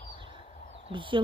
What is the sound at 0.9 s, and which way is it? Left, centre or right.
Speech, centre.